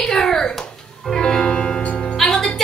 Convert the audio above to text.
Her. I want the